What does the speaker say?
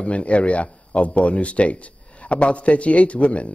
Government area of Borno State. About 38 women